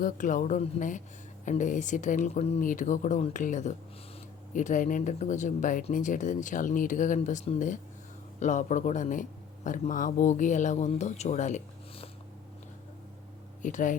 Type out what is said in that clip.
Cloud ఉంటున్నాయి. And AC ట్రైన్లు కూడా నీట్గా కూడా ఉండట్లేదు. ఈ ట్రైన్ ఏంటంటే కొంచెం బయట నుంచి అయితే చాలా నీట్గా కనిపిస్తుంది, లోపల కూడాని. మరి మా భోగి ఎలాగుందో చూడాలి. ఈ ట్రైన్.